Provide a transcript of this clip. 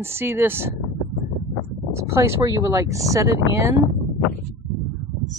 See this place where you would like set it in.